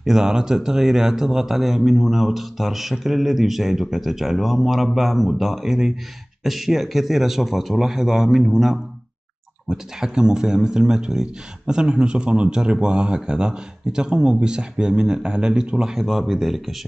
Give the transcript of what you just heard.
إذا أردت تغييرها تضغط عليها من هنا وتختار الشكل الذي يساعدك، تجعلها مربع، مدائري، أشياء كثيرة سوف تلاحظها من هنا وتتحكم فيها مثل ما تريد. مثلا نحن سوف نجربها هكذا لتقوم بسحبها من الأعلى لتلاحظها بذلك الشكل.